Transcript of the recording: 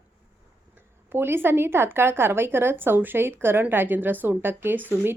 पोलिसांनी तात्काळ कारवाई करत संशयित करण राजेंद्र सोनटक्के, सुमित.